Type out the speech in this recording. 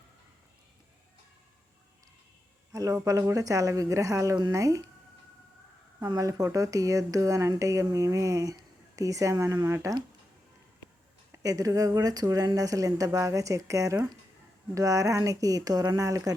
ఆ లోపల కూడా చాలా విగ్రహాలు ఉన్నాయి. మమ్మల్ని ఫోటో తీయొద్దు అని అంటే ఇక మేమే తీసామన్నమాట. ఎదురుగా కూడా చూడండి అసలు ఎంత బాగా చెక్కారో. ద్వారానికి తోరణాలు.